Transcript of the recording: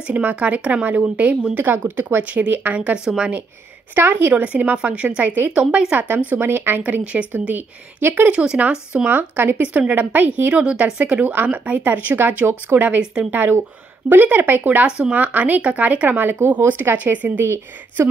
Cinema కార్యక్రమాలు ఉంటే ముందుగా గుర్తుకు వచ్చేది యాంకర్ సుమానే. స్టార్ హీరోల సినిమా ఫంక్షన్స్ అయితే 90% సుమనే యాంకరింగ్ చేస్తుంది. ఎక్కడ చూసినా సుమ కనిపిస్తుండడంపై హీరోలు, దర్శకులు ఆమెపై తరచుగా జోక్స్ కూడా వేస్తుంటారు. బుల్లితెరపై కూడా సుమ అనేక కార్యక్రమాలకు హోస్ట్గా చేసింది. సుమ.